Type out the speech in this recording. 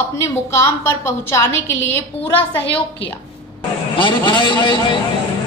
अपने मुकाम पर पहुंचाने के लिए पूरा सहयोग किया। आरिफ भाई।